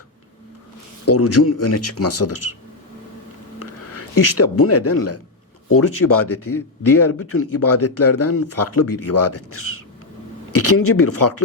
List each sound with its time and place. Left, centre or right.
1.0 s speech: left
3.6 s a sound: left
4.5 s speech: left